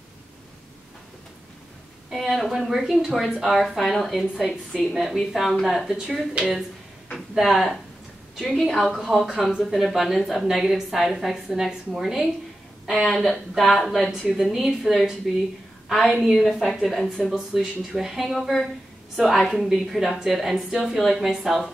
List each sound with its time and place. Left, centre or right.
2.0 s a woman's voice: centre
4.5 s a woman's voice: centre
4.9 s a woman's voice: centre
5.9 s speech: centre
7.3 s a woman's voice: centre
13.0 s a woman's voice: centre